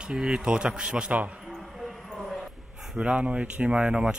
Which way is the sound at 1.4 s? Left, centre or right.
Centre.